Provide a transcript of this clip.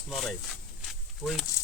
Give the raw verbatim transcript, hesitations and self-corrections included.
असणार आहे. तो एक.